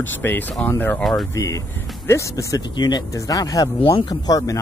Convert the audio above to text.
Space on their RV. This specific unit does not have one compartment.